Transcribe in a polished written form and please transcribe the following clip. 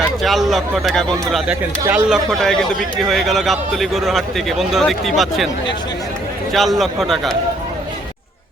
4 লক্ষ টাকা বন্ধুরা দেখেন, 4 লক্ষ টাকা কিন্তু বিক্রি হয়ে গেল গাবতলী গরুর হাট থেকে। বন্ধুরা দেখতেই পাচ্ছেন 4 লক্ষ টাকা।